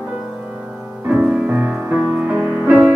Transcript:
(no speech)